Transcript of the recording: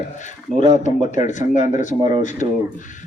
192 ಸಂಘ ಅಂದರೆ ಸುಮಾರು ಅಷ್ಟು.